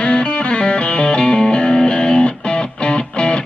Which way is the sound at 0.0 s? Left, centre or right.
Left.